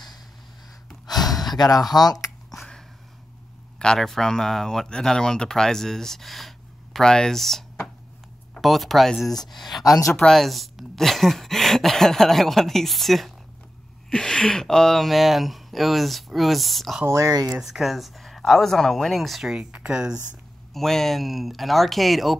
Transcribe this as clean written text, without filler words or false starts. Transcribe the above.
I got a honk. Got her from another one of the prizes. Both prizes. I'm surprised that I won these two. Oh man, it was hilarious because I was on a winning streak. Because when an arcade